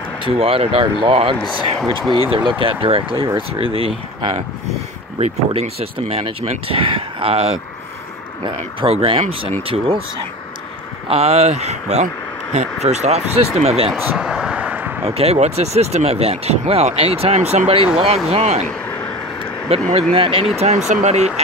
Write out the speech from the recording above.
To audit our logs, which we either look at directly or through the reporting system management programs and tools. Well, first off, system events. Okay, what's a system event? Well, anytime somebody logs on. But more than that, anytime somebody